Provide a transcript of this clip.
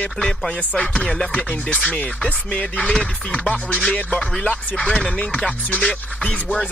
Play upon your psyche and left you in dismay. This may delay the feedback relayed, but relax your brain and encapsulate these words.